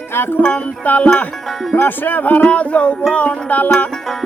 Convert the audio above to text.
এখন তালা, রসে ভরা যৌবন ডালা।